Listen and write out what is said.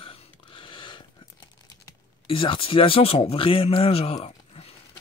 Les articulations sont vraiment genre.